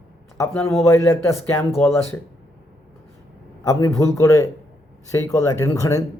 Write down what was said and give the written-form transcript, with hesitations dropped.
আপনার মোবাইলে একটা স্ক্যাম কল আসে, আপনি ভুল করে সেই কল অ্যাটেন্ড করেন।